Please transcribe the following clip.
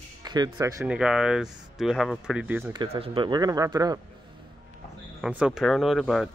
Kids section, you guys do have a pretty decent kids section, but we're gonna wrap it up. I'm so paranoid about